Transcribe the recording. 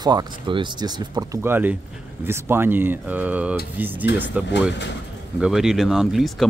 Факт, то есть если в Португалии, в Испании везде с тобой говорили на английском,